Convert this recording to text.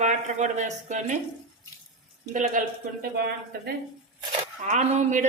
Water కూడా వేసుకొని ఇందులో కలుపుకుంటే బాగుంటుంది. ఆను.